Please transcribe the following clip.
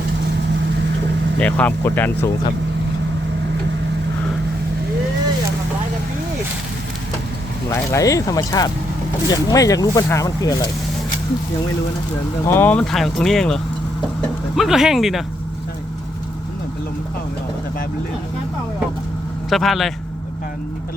เนี่ยความกดดันสูงครับ อย่าทำร้ายกันพี่ ไหลไหลธรรมชาติ อยากไม่อยากรู้ปัญหามันคืออะไร ยังไม่รู้นะเดี๋ยวเริ่ม อ๋อ มันถ่ายตรงนี้เองเหรอ มันก็แห้งดีนะ ใช่มันเหมือนเป็นลมเข้าไม่ออกแต่บายมันลื่น สะพานอะไร สะพาน